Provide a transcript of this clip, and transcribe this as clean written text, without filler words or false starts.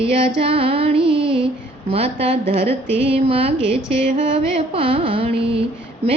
અજાણી, માતા ધરતી માગે છે હવે પાણી.